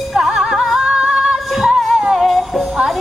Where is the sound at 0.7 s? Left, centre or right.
Centre.